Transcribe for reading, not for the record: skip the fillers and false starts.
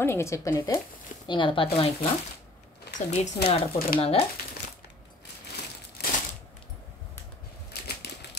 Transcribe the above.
நீங்கள் செக் பண்ணிவிட்டு நீங்கள் அதை பார்த்து வாங்கிக்கலாம். ஸோ பீட்ஸுமே ஆர்டர் போட்டிருந்தாங்க.